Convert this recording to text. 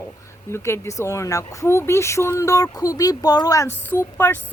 Look at this ওড়না, খুবই সুন্দর, খুবই বড় অ্যান্ড সুপার।